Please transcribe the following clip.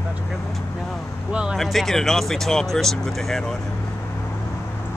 No. Well, I'm thinking an awfully tall person put the hat on him.